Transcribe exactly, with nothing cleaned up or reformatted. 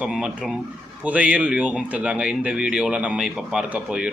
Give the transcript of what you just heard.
மற்றும் புதையல் யோகம் தாங்க இந்த வீடியோவில் நம்ம இப்போ பார்க்க போகிறோம்.